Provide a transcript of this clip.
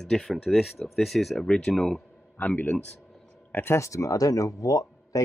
Different to this stuff. This is original ambulance. A testament. I don't know what they